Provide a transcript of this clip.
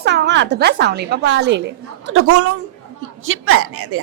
စောင်ကတပတ်စောင်လေးပပလေးလေသူတကိုယ်လုံးရစ်ပတ်နေတယ်။